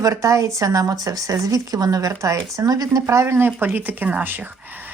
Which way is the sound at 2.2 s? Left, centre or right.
Right.